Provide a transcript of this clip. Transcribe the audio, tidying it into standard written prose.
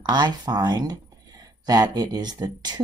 I find that it is the